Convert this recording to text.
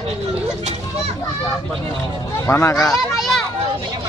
Mana, Kak?